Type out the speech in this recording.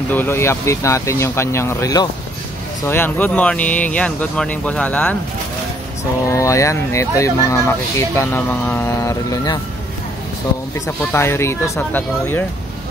Dulo, i-update natin yung kanyang relo. So ayan, good morning. Yan, good morning, Boss Alan. So ayan, ito yung mga makikita na mga relo niya. So umpisa po tayo rito sa Tag Heuer.